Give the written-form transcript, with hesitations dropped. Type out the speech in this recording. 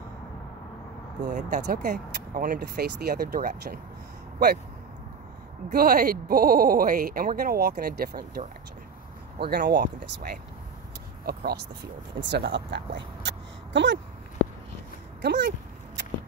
Good, that's okay. I want him to face the other direction. Wait. Good boy. And we're going to walk in a different direction. We're going to walk this way across the field instead of up that way. Come on. Come on.